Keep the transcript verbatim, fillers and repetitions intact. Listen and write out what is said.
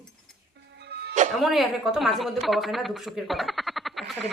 এমনই একটা কত মাঝে মধ্যে কবা খায় না দুঃখ সুখের কথা একসাথে।